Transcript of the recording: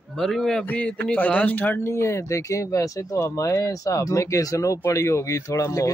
मरी में अभी इतनी खास ठंड नहीं है। देखें, वैसे तो हमारे हिसाब में कि स्नो पड़ी होगी थोड़ा।